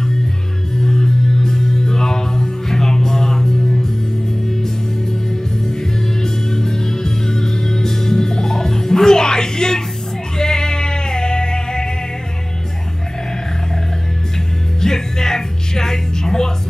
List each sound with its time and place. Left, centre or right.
0.7 s music: centre
5.7 s music: centre
14.8 s music: centre